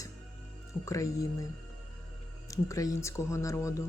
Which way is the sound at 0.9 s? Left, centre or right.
Centre.